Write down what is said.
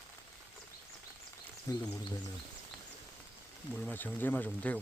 정도 물이면은 물만 정제만 좀 되고.